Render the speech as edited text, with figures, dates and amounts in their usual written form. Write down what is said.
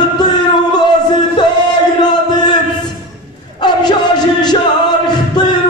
Ṭṭir uɣas dayna ḍiṭ. Amcac icarx ṭṭir